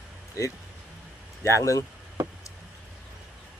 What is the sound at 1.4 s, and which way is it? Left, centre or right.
Speech, left.